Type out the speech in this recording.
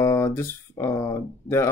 There